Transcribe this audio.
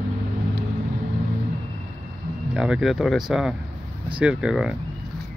Ela vai querer atravessar a cerca agora.